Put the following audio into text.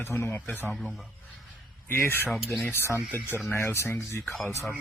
تہانوں آپے سانبھ لوں گا۔ ایہہ شبد نیں سنت جرنیل سنگھ جی خالصہ۔